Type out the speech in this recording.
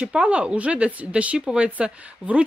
Щипало уже дощипывается.